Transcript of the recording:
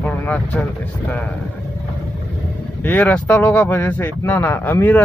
Arunachal style. ये रास्ता लोग का वजह से इतना ना अमीर।